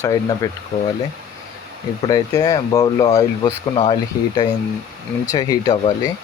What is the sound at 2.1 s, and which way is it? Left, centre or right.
Speech, centre.